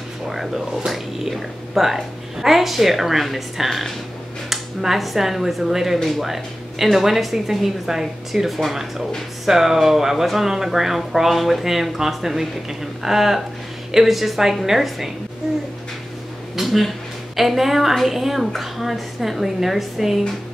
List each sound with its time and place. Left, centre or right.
0.3 s a woman's voice: centre
16.5 s a sound: centre
17.4 s a woman's voice: centre